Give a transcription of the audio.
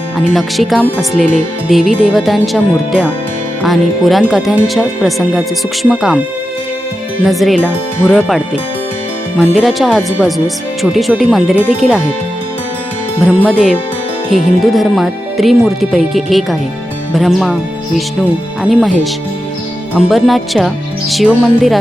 आणि नक्षीकाम असलेले देवी देवतांच्या मूर्त्या आणि पुराणकथांच्या प्रसंगाचे सूक्ष्म काम नजरेला भुरळ पाडते. मंदिराच्या आजूबाजूस छोटी छोटी मंदिरे देखील आहेत. ब्रह्मदेव हे हिंदू धर्मात त्रिमूर्तीपैकी एक आहे. ब्रह्मा, विष्णू आणि महेश. अंबरनाथच्या शिवमंदिरात.